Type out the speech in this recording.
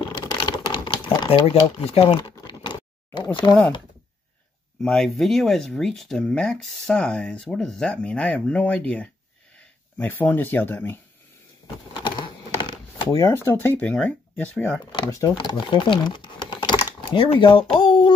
Oh, there we go. He's coming. Oh, what's going on? My video has reached the max size. What does that mean? I have no idea. My phone just yelled at me. We are still taping, right? Yes, we are. We're still filming. Here we go. Oh,